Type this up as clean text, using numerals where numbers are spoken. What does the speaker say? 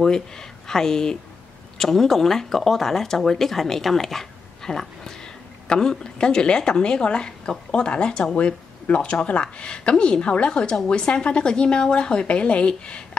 會係總共咧個 order 咧就會，呢個係美金嚟嘅，係啦。咁跟住你一撳呢一個咧，個 order 咧就會落咗噶啦。咁然後咧佢就會 send 翻一個 email 咧去俾你。